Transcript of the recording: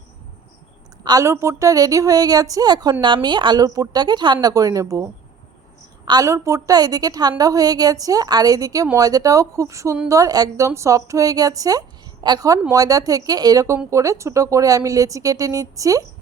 আলুর পুরটা রেডি হয়ে গেছে। এখন নামিয়ে আলুর পুরটাকে ঠান্ডা করে নেব। আলুর পুরটা এদিকে ঠান্ডা হয়ে গেছে আর এদিকে ময়দাটাও খুব সুন্দর একদম সফট হয়ে গেছে। এখন ময়দা থেকে এরকম করে ছোট করে আমি লেচি কেটে নিচ্ছি।